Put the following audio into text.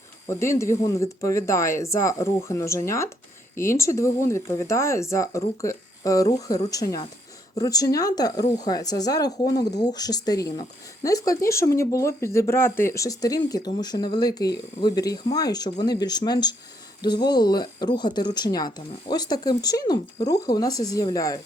Один двигун відповідає за рухи ноженят, інший двигун відповідає за рухи рученят. Рученята рухаються за рахунок двох шестерінок. Найскладніше мені було підібрати шестерінки, тому що невеликий вибір їх маю, щоб вони більш-менш дозволили рухати рученятами. Ось таким чином рухи у нас і з'являються.